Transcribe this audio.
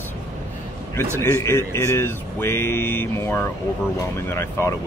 It is way more overwhelming than I thought it